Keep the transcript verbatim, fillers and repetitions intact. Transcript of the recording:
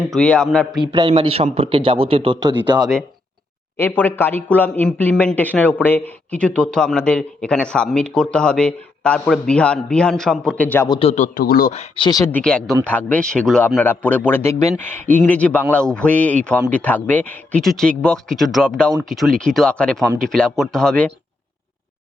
টুয়ে আপনার pre primary সম্পর্কে যাবতীয় তথ্য দিতে হবে। এরপরে কারিকুলাম ইমপ্লিমেন্টেশনের উপরে কিছু তথ্য আপনাদের এখানে সাবমিট করতে হবে। তারপরে বিহান, বিহান সম্পর্কে যাবতীয় তথ্যগুলো শেষের দিকে একদম থাকবে, সেগুলো আপনারা পড়ে পড়ে দেখবেন। ইংরেজি বাংলা উভয়ে এই ফর্মটি থাকবে। কিছু চেকবক্স, কিছু ড্রপডাউন, কিছু লিখিত আকারে ফর্মটি ফিল আপ করতে হবে।